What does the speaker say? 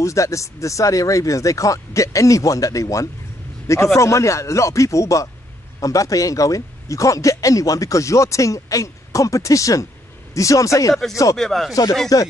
That the Saudi Arabians, they can't get anyone that they want. They can throw money at a lot of people, but Mbappé ain't going. You can't get anyone because your thing ain't competition. Do you see what I'm saying? So the